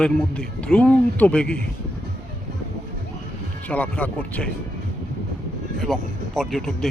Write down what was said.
এর মধ্যে দ্রুত বেগে চলাফেরা করছে এবং পর্যটকদের।